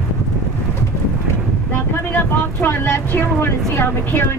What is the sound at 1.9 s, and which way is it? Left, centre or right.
Speech, left.